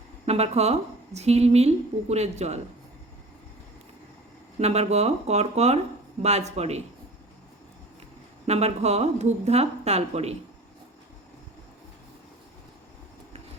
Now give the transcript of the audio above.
Number খ, ঝিলমিল পুকুরের জল। নাম্বার গ, কড়কড় বাজ পড়ে। নাম্বার ঘ, ধূপধাপ তাল পড়ে।